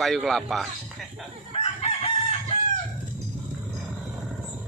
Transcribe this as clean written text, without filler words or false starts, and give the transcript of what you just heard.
Kayu kelapa.